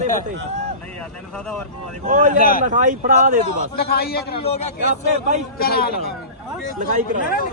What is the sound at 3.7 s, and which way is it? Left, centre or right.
A man's voice, left.